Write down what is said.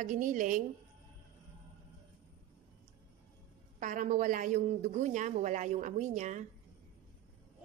Giniling para mawala yung dugo niya, mawala yung amoy niya.